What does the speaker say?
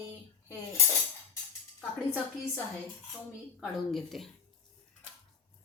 हे काकडीचा किस आहे तो मी काढून घेते.